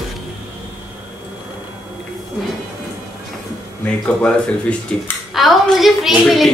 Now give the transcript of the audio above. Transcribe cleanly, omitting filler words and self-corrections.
Makeup वाला selfie stick. आओ, मुझे फ्री मिली।